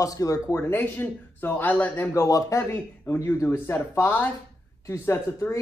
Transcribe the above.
Muscular coordination. So I let them go up heavy, and when you do a set of 5, 2 sets of 3.